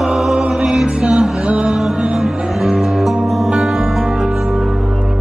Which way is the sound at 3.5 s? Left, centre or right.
Centre.